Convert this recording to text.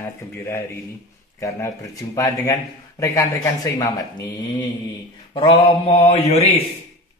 Gembira hari ini karena berjumpa dengan rekan-rekan seimamat nih, Romo Yoris.